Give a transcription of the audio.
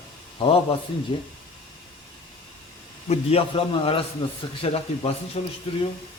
Hava basıncı bu diyaframın arasında sıkışarak bir basınç oluşturuyor.